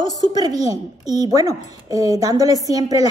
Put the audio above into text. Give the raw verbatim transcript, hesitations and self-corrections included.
Súper bien. Y bueno, eh, dándole siempre las